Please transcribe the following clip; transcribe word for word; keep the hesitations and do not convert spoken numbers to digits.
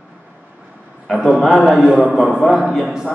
Atau ma la yura tarfah, yang